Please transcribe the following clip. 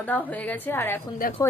দাওয়া হয়ে গেছে। আর এখন দেখো।